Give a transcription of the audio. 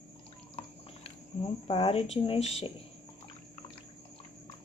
Não pare de mexer.